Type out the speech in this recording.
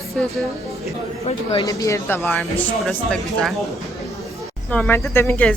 Sarı. Burada böyle bir yeri de varmış. Burası da güzel. Normalde demin.